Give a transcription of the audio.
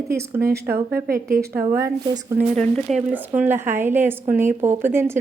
తీసుకుని స్టవ్ పై పెట్టి stove on చేసుకుని 2 టేబుల్ స్పూన్ల ఆయిల్ వేసుకుని పోపు దినుసులు.